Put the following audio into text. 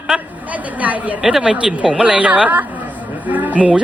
ได้จะจ่ายเหรียญ เอ๊ะทำไมกลิ่นผงมันแรงจังวะ หมู